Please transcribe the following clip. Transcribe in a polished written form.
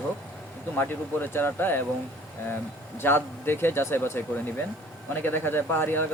হোক, কিন্তু মাটির উপরে চারাটা এবং জাত দেখে যাচাই বাছাই করে নেবেন। অনেকে দেখা যায় পাহাড়ি এলাকার।